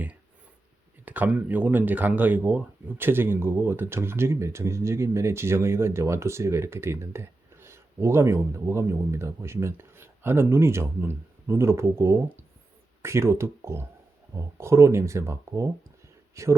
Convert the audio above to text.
요거는 이제 감각이고 육체적인 거고 어떤 정신적인 면에 지정의가 이제 1, 2, 3가 이렇게 돼 있는데 오감 요구입니다. 오감 요구입니다. 보시면 안은 눈이죠. 눈. 눈으로 보고 귀로 듣고 코로 냄새 맡고 혀로.